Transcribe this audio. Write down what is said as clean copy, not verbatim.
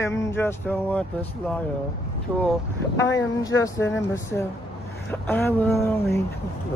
Am just a worthless liar, tool. I am just an imbecile. I will only.